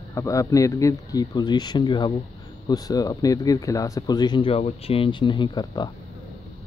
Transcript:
अब अपने इर्द गिर्द की पोजीशन जो है वो उस अपने इर्द गिर्द के लिहाज से पोजीशन जो है वो चेंज नहीं करता।